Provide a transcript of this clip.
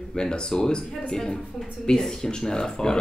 Wenn das so ist, gehe ich ein bisschen schneller vor.